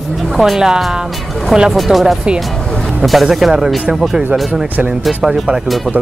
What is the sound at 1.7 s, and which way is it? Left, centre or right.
Speech, centre.